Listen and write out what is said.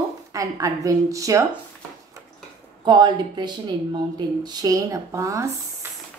An adventure. Called depression in mountain chain, a pass.